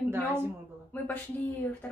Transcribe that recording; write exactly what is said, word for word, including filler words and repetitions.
Да, зимой было. Мы пошли в